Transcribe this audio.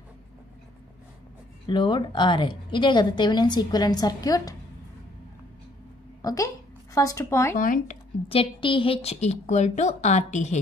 Load RL. ఇదే కదా Thevenin's equivalent circuit. Okay, first point ZTH equal to RTH.